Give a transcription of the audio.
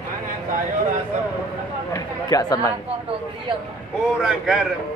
Mangan sayur asem. Gak seneng. Kurang garam.